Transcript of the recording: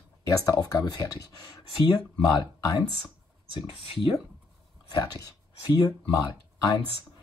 Erste Aufgabe fertig. 4 mal 1 sind 4. Fertig. 4 mal 1.